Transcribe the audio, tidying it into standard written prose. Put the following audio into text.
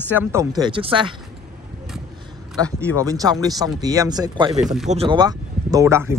Xem tổng thể chiếc xe. Đây, đi vào bên trong đi, xong tí em sẽ quay về phần cốp cho các bác. Đồ đạc thì